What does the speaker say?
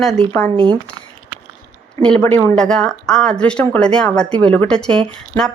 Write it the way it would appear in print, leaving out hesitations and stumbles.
దీపాన్ని నిలబడి ఉండగా ఆ అదృష్టం కొలది ఆ వత్తి వెలుగుటచే నా.